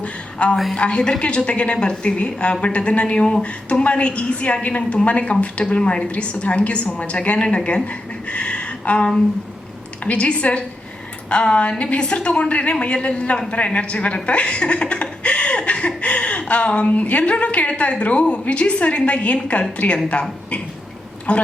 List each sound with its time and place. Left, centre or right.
0.0 s a sound: left
0.8 s a woman's voice: left
15.2 s chuckle: left
16.5 s a woman's voice: left
21.3 s a woman's voice: left